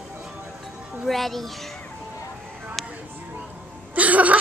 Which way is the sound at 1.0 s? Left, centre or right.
Centre.